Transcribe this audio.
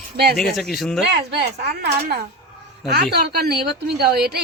দেখেছো কি সুন্দর? ব্যাস ব্যাস, আর না আর না, আর দরকার নেই। এবার তুমি দাও, এটা।